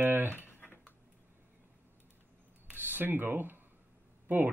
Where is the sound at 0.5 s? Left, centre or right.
Left.